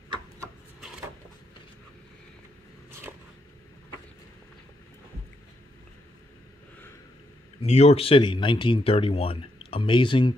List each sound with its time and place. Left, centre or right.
7.6 s speech: left